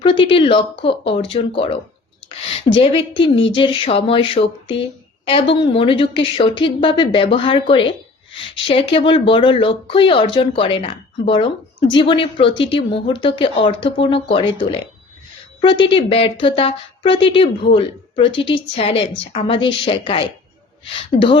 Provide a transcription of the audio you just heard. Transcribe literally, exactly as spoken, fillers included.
প্রতিটি লক্ষ্য অর্জন করো। যে ব্যক্তি নিজের সময়, শক্তি এবং মনোযোগকে সঠিকভাবে ব্যবহার করে, সে কেবল বড় লক্ষ্যই অর্জন করে না, বরং জীবনে প্রতিটি মুহূর্তকে অর্থপূর্ণ করে তোলে। প্রতিটি ব্যর্থতা, প্রতিটি ভুল, প্রতিটি চ্যালেঞ্জ আমাদের শেখায়।